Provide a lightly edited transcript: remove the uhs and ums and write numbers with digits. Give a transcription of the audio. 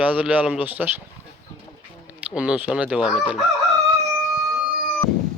Hazırlayalım dostlar. Ondan sonra devam edelim.